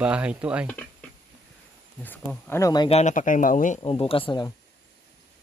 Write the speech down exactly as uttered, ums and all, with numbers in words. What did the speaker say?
Bahay to ay. Diyos ko. Ano, may gana pa kayo mauwi? O bukas na lang?